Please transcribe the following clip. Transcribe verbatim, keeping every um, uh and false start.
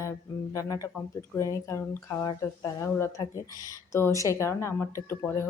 রান্নাটা কমপ্লিট করে নিই, কারণ খাওয়াটা তাড়াহুড়া থাকে, তো সেই কারণে আমারটা একটু পরে।